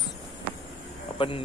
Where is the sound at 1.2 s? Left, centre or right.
Left.